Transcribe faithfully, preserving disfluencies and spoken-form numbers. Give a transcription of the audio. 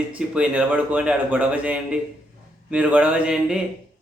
ఇచ్చి పోయి నిలబడుకోండి, ఆడ గొడవ చేయండి, మీరు గొడవ చేయండి.